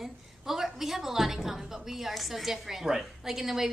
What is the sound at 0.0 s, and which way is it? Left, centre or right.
A woman's voice, centre.